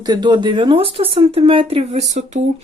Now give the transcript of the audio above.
До 90 см висоту.